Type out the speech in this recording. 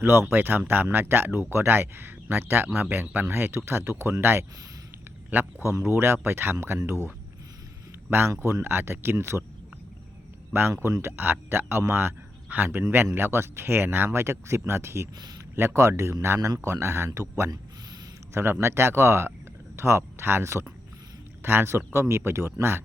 ลองไปทำตามนะจ๊ะดูก็ได้นะจ๊ะมาแบ่งปันให้ทุกท่านทุกคนได้ รับความรู้แล้วไปทำกันดู บางคนอาจจะกินสด บางคนอาจจะเอามาหั่นเป็นแว่นแล้วก็แช่น้ำไว้สัก10 นาที แล้วก็ดื่มน้ำนั้นก่อนอาหารทุกวัน สำหรับนะจ๊ะก็ชอบทานสด ทานสดก็มีประโยชน์มาก